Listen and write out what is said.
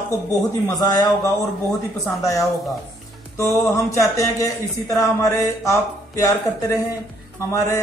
आपको बहुत ही मज़ा आया होगा और बहुत ही पसंद आया होगा। तो हम चाहते हैं कि इसी तरह हमारे आप प्यार करते रहें, हमारे।